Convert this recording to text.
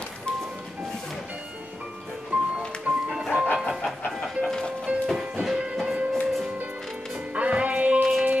I.